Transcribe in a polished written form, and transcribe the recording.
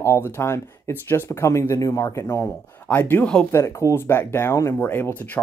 All the time. It's just becoming the new market normal. I do hope that it cools back down and we're able to charge.